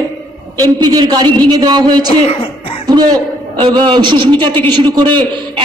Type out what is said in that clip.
এমপিদের গাড়ি ভেঙে দেওয়া হয়েছে, পুরো সুস্মিতা থেকে শুরু করে।